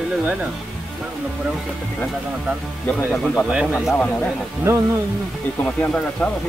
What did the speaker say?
Le duele. No por eso siempre tiene que andar. Yo pensé que algún patacón andaba en la oreja. No, no, no. Y como así anda agachado, así.